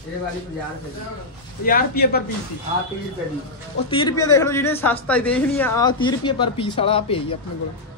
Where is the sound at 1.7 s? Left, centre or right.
Left.